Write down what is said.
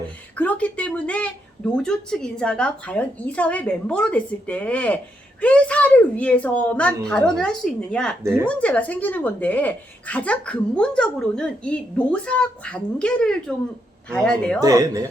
그렇기 때문에 노조 측 인사가 과연 이사회 멤버로 됐을 때 회사를 위해서만 발언을 할 수 있느냐 이 문제가 생기는 건데 가장 근본적으로는 이 노사 관계를 좀 봐야 돼요. 네, 네.